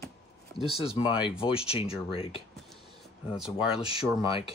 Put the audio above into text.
This is my voice changer rig. It's a wireless Shure mic.